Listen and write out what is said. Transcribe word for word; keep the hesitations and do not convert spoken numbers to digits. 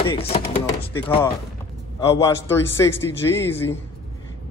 Sticks, you know, stick hard. I watched three sixty Jeezy.